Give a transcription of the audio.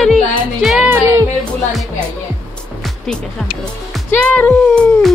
Cherry मेरे बुलाने पे आई है। ठीक है, शांत रहो। चेरी।